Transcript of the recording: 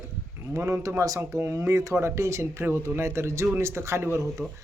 म्हणून तुम्हाला सांगतो, मी थोडा टेन्शन फ्री होतो, नाहीतर जीव नुसतं खालीवर होतो.